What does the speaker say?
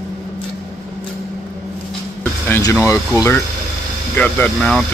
Engine oil cooler, got that mounted.